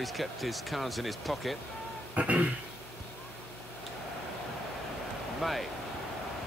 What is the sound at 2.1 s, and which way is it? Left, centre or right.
Speech, right.